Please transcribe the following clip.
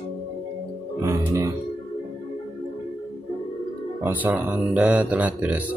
Nah, ini ponsel Anda telah direset.